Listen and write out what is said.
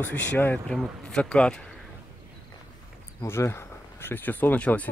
Освещает прямо закат. Уже 6 часов, начало.